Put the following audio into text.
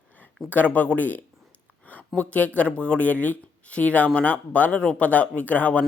ಗರ್ಭಗುಡಿ. ಮುಖ್ಯ ಗರ್ಭಗುಡಿಯಲ್ಲಿ ಶ್ರೀರಾಮನ ಬಾಲರೂಪದ ವಿಗ್ರಹವನ್ನು.